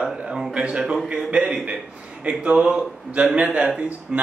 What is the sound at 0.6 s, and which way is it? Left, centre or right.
A man's voice, right.